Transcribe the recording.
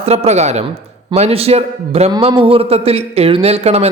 ശാസ്ത്രപ്രകാരം മനുഷ്യർ ബ്രഹ്മമുഹൂർത്തത്തിൽ എഴുന്നേൽക്കണമെന്നാണ്.